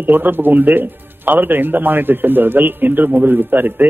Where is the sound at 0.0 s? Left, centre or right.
Right.